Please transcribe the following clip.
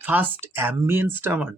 First অ্যাম্বিয়েন্সটা আমার।